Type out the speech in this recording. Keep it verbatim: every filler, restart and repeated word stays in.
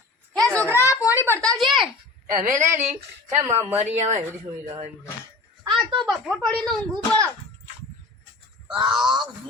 એ છોકરા, પાણી ભરતાવજે. અમે નહીં ની કેમ આ મરી આવે એવી સુઈ રહ્યો એમ છે. આ તો બપોર પડીને ઊંઘવું પડે.